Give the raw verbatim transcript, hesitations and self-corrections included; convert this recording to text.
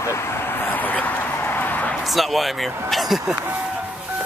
But, nah, fuck it. It's not why I'm here.